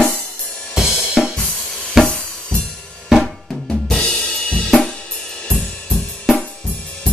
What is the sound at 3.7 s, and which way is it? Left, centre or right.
Drum kit, centre.